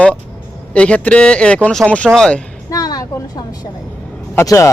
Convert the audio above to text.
এই ক্ষেত্রে কোনো সমস্যা হয়? না না, কোনো সমস্যা নাই। আচ্ছা।